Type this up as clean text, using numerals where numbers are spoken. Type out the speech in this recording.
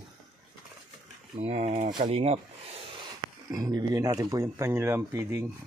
Mga kalingap, bibigyan natin po yung kanilang feeding.